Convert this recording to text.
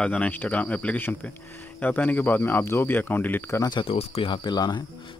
आ जाना Instagram application पे। यहाँ पे आने के बाद में आप जो भी अकाउंट डिलीट करना चाहते हो उसको यहाँ पे लाना है।